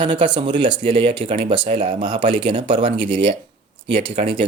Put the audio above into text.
स्थानकासमोरील असलेल्या या ठिकाणी बसायला महापालिकेनं परवानगी दिली आहे. या ठिकाणी ते.